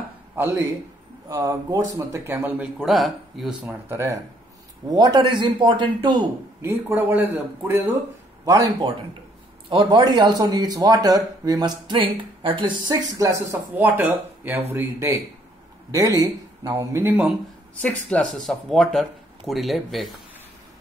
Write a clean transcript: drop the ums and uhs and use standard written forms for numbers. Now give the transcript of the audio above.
ಅಲ್ಲಿ ಗೋಟ್ಸ್ ಮತ್ತು camel milk ಕೂಡ ಯೂಸ್ ಮಾಡ್ತಾರೆ. Water is important too. ನೀರು ಕೂಡ ಒಳ್ಳೇದು, ಕುಡಿಯೋದು ಬಹಳ important. Our body also needs water. We must drink at least 6 glasses of water every day. Daily ನಾವು minimum 6 glasses of water ಕುಡಿಲೇಬೇಕು.